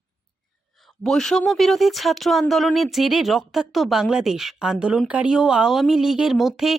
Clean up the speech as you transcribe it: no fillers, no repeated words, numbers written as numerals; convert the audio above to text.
বৈষম্য বিরোধী ছাত্র আন্দোলনের জেরে রক্তাক্ত বাংলাদেশ। আন্দোলনকারী ও আওয়ামী লীগের মধ্যে।